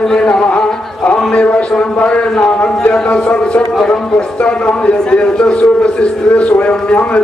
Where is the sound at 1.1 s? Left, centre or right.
Left.